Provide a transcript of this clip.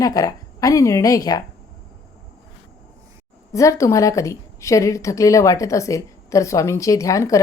करा आणि निर्णय घ्या. जर तुम्हाला कधी शरीर थकलेलं वाटत असेल तर स्वामींचे ध्यान करत.